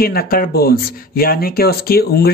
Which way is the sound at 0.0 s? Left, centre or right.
Left.